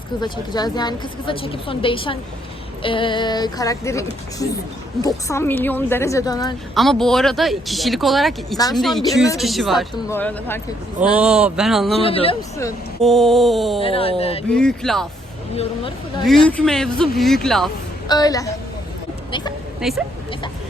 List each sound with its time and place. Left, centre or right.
0.2 s a woman's voice: centre
12.0 s speech: centre
13.8 s a woman's voice: centre
14.5 s speech: centre
15.5 s a woman's voice: centre
16.4 s a woman's voice: centre
19.8 s speech: centre